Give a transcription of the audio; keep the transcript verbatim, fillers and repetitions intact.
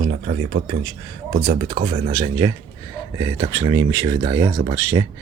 Można prawie podpiąć pod zabytkowe narzędzie. E, Tak przynajmniej mi się wydaje. Zobaczcie.